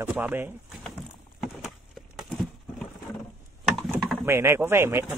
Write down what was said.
Quá bé. Mẻ này có vẻ mẻ.